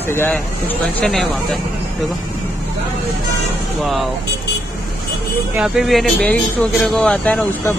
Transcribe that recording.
सजाया है, कुछ फंक्शन है वहाँ पे, देखो। वाह, यहाँ पे भी है ना बेरिंग्स वगैरह को आता है ना, उसका।